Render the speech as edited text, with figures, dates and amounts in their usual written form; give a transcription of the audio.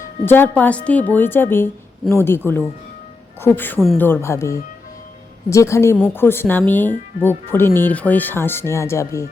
যার পাশ দিয়ে বয়ে যাবে নদীগুলো খুব সুন্দরভাবে, যেখানে মুখোশ নামিয়ে বুক ভরে নির্ভয়ে শ্বাস নেওয়া যাবে।